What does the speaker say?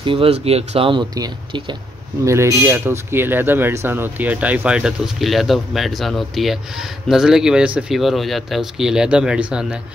Fevers की अक़साम होती हैं, ठीक है। मलेरिया है तो उसकी अलहदा मेडिसन होती है, टाइफाइड है तो उसकी अलहदा मेडिसन होती है, नज़ले की वजह से फ़ीवर हो जाता है उसकी अलहदा मेडिसन है।